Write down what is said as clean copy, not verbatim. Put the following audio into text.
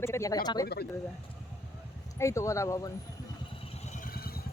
এই তো গদা ভবন।